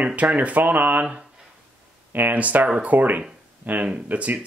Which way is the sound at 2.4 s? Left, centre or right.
Right.